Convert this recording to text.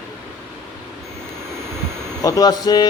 কত আসছে?